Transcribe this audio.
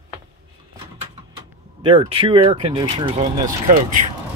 There are two air conditioners on this coach.